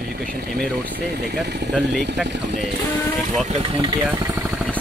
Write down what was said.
Education MA road से लेकर डल lake तक हमने एक वॉकाथन किया।